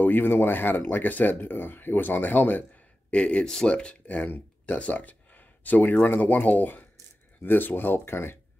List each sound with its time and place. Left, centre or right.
0.0 s speech: left